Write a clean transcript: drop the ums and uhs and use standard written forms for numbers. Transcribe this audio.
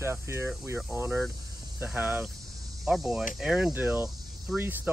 Chef here. We are honored to have our boy Aaron Dill, 3-star.